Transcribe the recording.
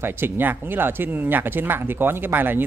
Phải chỉnh nhạc, có nghĩa là trên nhạc ở trên mạng thì có những cái bài này như.